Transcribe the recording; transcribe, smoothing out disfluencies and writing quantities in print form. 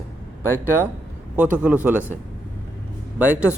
বাইকটা কত কিলো চলেছে? বাইকটা।